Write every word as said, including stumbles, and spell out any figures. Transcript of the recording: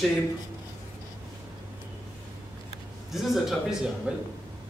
Shape. This is a trapezium, right?